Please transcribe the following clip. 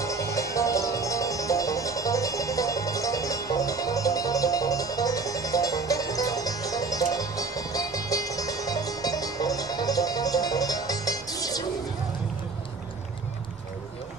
(no speech)